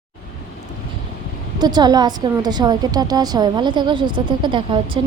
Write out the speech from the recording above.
তো চলো আজকের মতো সবাইকে টাটা, সবাই ভালো থেকো, সুস্থ থেকো, দেখা হচ্ছে।